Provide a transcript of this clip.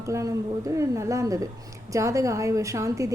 பார்க்கலான்னும் போது நல்லா இருந்தது. ஜாதக ஆய்வு சாந்தி.